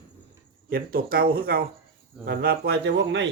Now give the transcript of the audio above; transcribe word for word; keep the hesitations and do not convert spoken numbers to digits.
เห็นตัวเก่าคือเก่า กันว่าปล่อยจะวงใน